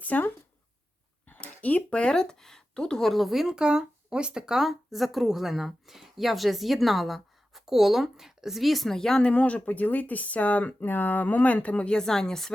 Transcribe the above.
І перед тут горловинка ось така закруглена. Я вже з'єднала в коло. Звісно, я не можу поділитися моментами в'язання.